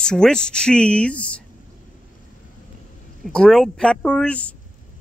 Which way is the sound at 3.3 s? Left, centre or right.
Centre.